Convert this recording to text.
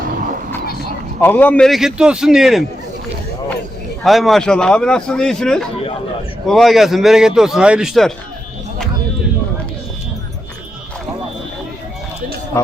Ablam bereketli olsun diyelim. Hay maşallah. Abi nasılsınız, iyisiniz? Kolay gelsin, bereketli olsun. Hayırlı işler.